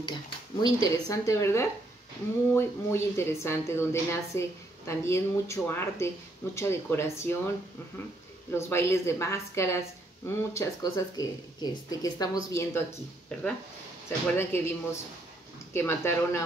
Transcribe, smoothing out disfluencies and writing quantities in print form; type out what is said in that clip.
Muy interesante, ¿verdad? Muy, muy interesante, donde nace también mucho arte, mucha decoración, los bailes de máscaras, muchas cosas que estamos viendo aquí, ¿verdad? ¿Se acuerdan que vimos que mataron a